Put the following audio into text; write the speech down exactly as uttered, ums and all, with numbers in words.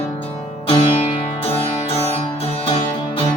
(no speech)